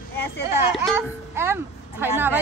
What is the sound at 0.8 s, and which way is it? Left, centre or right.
A child's voice, centre.